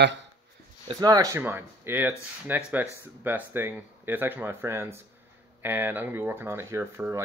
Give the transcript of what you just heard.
It's not actually mine. It's next best thing. It's actually my friend's, and I'm gonna be working on it here for